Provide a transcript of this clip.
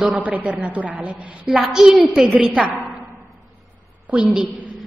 Dono preternaturale, la integrità. Quindi